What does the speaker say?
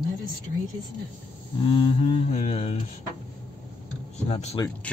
That is straight, isn't it? Mm-hmm, it is. It's an absolute